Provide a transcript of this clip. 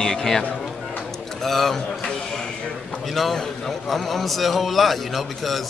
Of camp? You know, I'm gonna say a whole lot, you know, because.